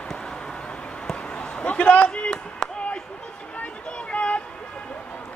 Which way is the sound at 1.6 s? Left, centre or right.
Left.